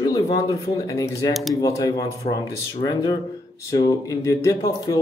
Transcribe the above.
Really wonderful and exactly what I want from this render. So in the depth of field,